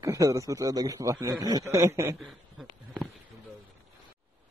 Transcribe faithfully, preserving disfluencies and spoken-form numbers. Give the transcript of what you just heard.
Rozpocząłem nagrywanie.